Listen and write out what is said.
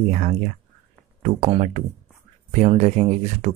यहाँ आ गया 2, 2। फिर हम देखेंगे कि 2।